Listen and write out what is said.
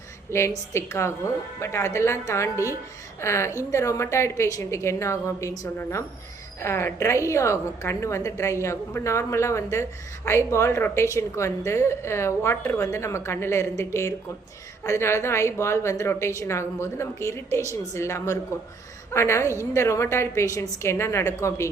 Lens திக்காகும். But அதெல்லாம் தாண்டி இந்த ரொமட்டாய்டு பேஷண்ட்டுக்கு என்ன ஆகும் அப்படின்னு சொன்னோன்னா, ட்ரை ஆகும், கண் வந்து ட்ரை ஆகும். இப்போ நார்மலாக வந்து ஐ பால் ரொட்டேஷனுக்கு வந்து வாட்டர் வந்து நம்ம கண்ணில் இருந்துகிட்டே இருக்கும். அதனால தான் ஐ பால் வந்து ரொட்டேஷன் ஆகும்போது நமக்கு இரிட்டேஷன்ஸ் இல்லாமல் இருக்கும். ஆனால் இந்த ரொமட்டாய்டு பேஷண்ட்ஸ்க்கு என்ன நடக்கும் அப்படின்னு.